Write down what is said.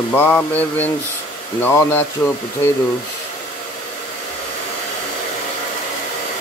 Bob Evans and all natural potatoes.